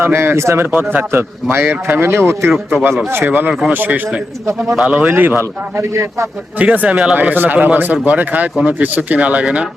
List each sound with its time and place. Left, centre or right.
0.0 s speech: right
0.7 s speech: right
4.8 s speech: right
5.0 s speech: right
6.6 s speech: right
7.2 s speech: right